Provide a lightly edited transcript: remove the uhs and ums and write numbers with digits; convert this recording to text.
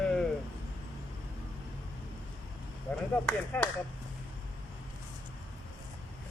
จากนั้นก็เปลี่ยนข้างครับ